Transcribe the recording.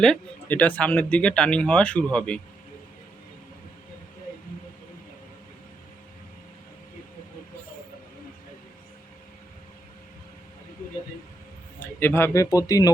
এটা সামনের দিকে টার্নিং হওয়া শুরু হবে। এভাবে প্রতি